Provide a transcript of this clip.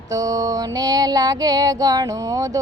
તો ને લાગે ઘણું.